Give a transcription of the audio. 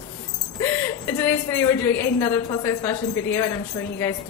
In today's video, we're doing another plus size fashion video, and I'm showing you guys